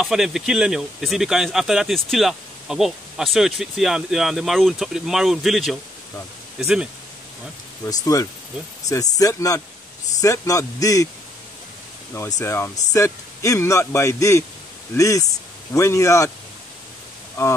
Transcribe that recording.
After them to kill them, yo. You see, because after that is still I go I search for the maroon village, yo. You see me? Right? Verse 12. Yeah. Says, set not thee. No, it says, set him not by thee, lest when he hath.